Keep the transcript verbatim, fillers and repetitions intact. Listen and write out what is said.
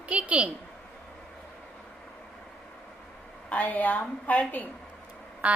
Kicking. I am fighting.